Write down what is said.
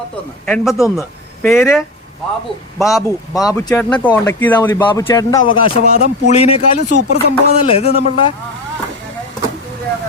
81. പേര്? ബാബു. ബാബു. ബാബു ചേട്ടനെ കോണ്ടാക്ട് ചെയ്താൽ മതി. ബാബു ചേട്ടന്റെ അവകാശവാദം പുളിനേക്കാളും സൂപ്പർ സംഭവമാണല്ലേ ഇത് നമ്മളുടെ.